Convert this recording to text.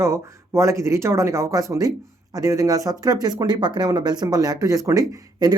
వాళ్ళకి ఇది రీచ్ అవ్వడానికి అవకాశం ఉంది. అదేవిధంగా సబ్స్క్రైబ్ చేసుకోండి, పక్కనే ఉన్న బెల్ సింబల్ని యాక్టివ్ చేసుకోండి. ఎందుకంటే